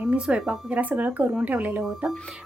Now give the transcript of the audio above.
मी स्वयंपाक वगैरे सगळं करून ठेवलेलं होतं.